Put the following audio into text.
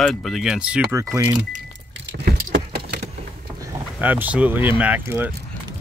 But again, super clean. Absolutely immaculate.